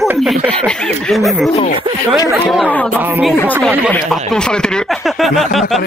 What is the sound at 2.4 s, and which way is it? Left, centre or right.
Speech, centre.